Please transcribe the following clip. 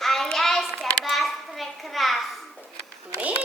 А я ще без прикрас. Ми.